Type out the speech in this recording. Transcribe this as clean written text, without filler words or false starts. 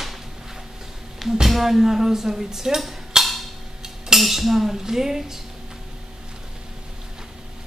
Натурально-розовый цвет, толщина 0,9.